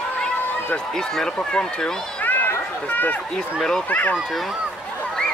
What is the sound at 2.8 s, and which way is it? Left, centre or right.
Speech, left.